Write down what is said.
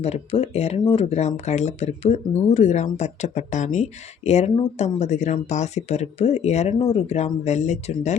பருப்பு, 200 கிராம் கடலைப்பருப்பு, 100 கிராம் பச்சை பட்டாணி, 250 கிராம் பாசிப்பருப்பு, 200 கிராம் வெள்ளை சுண்டல்.